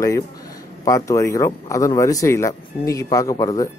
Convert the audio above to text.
பார்த்து வருகிறோம். அதன் வரிசையில் இன்னைக்கு பார்க்க போகிறது.